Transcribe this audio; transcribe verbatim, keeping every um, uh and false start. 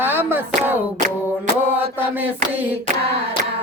સૌ બોલો તમે સીતારામ.